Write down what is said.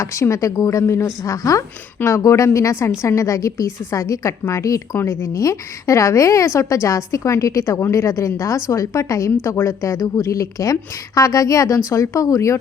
ದ್ರಾಕ್ಷಿ ಮತ್ತು ಗೋಡಂಬಿನೂ ಸಹ, ಗೋಡಂಬಿನ ಸಣ್ಣ ಸಣ್ಣದಾಗಿ ಪೀಸಸ್ ಆಗಿ ಕಟ್ ಮಾಡಿ ಇಟ್ಕೊಂಡಿದ್ದೀನಿ. ರವೆ ಸ್ವಲ್ಪ ಜಾಸ್ತಿ ಕ್ವಾಂಟಿಟಿ ತೊಗೊಂಡಿರೋದ್ರಿಂದ ಸ್ವಲ್ಪ ಟೈಮ್ ತೊಗೊಳುತ್ತೆ ಅದು ಹುರಿಲಿಕ್ಕೆ. ಹಾಗಾಗಿ ಅದೊಂದು ಸ್ವಲ್ಪ ಹುರಿಯೋ.